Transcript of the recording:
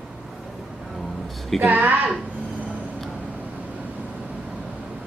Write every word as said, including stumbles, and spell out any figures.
Oh, Bukan.